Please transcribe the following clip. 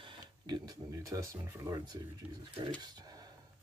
Get into the New Testament for Lord and Savior Jesus Christ.